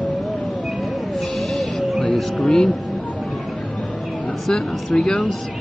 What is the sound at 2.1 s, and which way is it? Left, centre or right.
Music, centre.